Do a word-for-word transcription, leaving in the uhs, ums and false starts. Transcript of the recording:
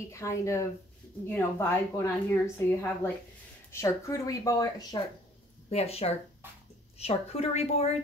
Kind of, you know, vibe going on here. So you have like charcuterie board, char we have char charcuterie boards.